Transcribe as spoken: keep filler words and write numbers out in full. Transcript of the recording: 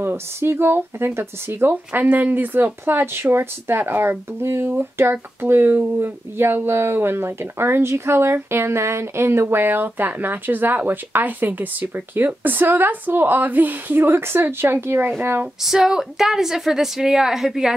A little seagull. I think that's a seagull. And then these little plaid shorts that are blue, dark blue, yellow, and like an orangey color. And then in the whale that matches that, which I think is super cute. So that's little Avi. He looks so chunky right now. So that is it for this video. I hope you guys